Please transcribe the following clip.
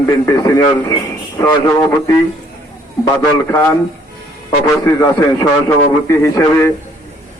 BNP senior সহসভাপতি বাদল খান উপস্থিত আছেন সহসভাপতি হিসেবে।